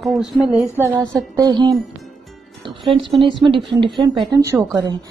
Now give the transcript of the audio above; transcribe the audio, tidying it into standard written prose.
उसमें लेस लगा सकते हैं। तो फ्रेंड्स मैंने इसमें different different pattern show करे हैं।